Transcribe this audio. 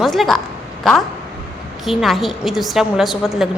समजलं का? का की नाही मी दुसऱ्या मुलासोबत लग्न.